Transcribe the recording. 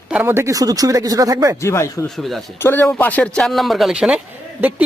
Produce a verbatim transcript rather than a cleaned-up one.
তার মধ্যে কি সুযোগ সুবিধা কিছুটা থাকবে? জি ভাই, সুযোগ সুবিধা আছে। চলে যাবো পাশের চার নাম্বার কালেকশনে। দেখতে।